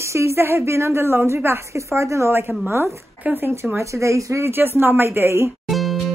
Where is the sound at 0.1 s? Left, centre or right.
Right.